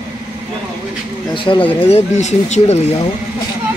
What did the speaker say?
ऐसा लग रहा है ये 20 इंची डल गया हो।